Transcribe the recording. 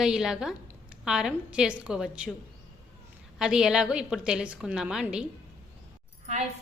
ఇలాగా హారం చేసుకోవచ్చు. అది ఎలాగో ఇప్పుడు తెలుసుకుందామా అండి. హాయ్.